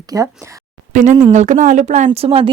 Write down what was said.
പിന്നെ നിങ്ങൾക്ക് 4 പ്ലാന്റ്സ് മതി.